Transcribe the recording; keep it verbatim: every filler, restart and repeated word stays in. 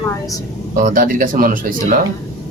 মারা গেছে। ও, দাদির কাছে মানুষ হয়েছে না?